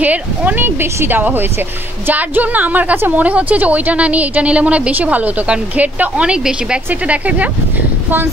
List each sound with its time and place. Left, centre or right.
0.0 s a woman's voice: right
0.7 s a woman's voice: right; by 6.8 s centre
6.9 s a woman's voice: right